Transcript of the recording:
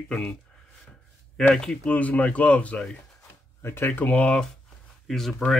And yeah, I keep losing my gloves. I take them off. These are brand